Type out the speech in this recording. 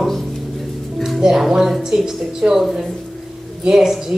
That I want to teach the children. Yes,